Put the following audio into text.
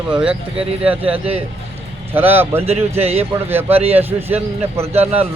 વ્યક્ત કરી રહ્યા છે. આજે થરા બંધ રહ્યું છે એ પણ વેપારી એસોસિએશન અને પ્રજાના.